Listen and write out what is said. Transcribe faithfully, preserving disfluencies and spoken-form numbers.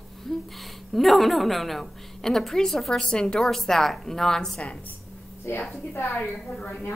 No, no, no, no. And the priests are first to endorse that nonsense. So you have to get that out of your head right now.